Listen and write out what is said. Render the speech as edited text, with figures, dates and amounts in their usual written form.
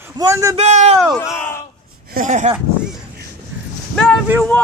Won the belt! Matthew.